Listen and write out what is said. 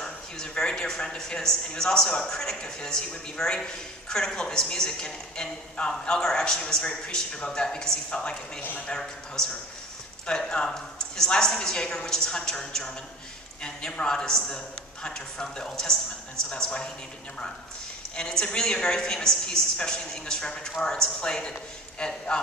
He was a very dear friend of his, and he was also a critic of his. He would be very critical of his music, and Elgar actually was very appreciative of that because he felt like it made him a better composer. But his last name is Jaeger, which is hunter in German, and Nimrod is the hunter from the Old Testament, and so that's why he named it Nimrod. And it's really a very famous piece, especially in the English repertoire. It's played at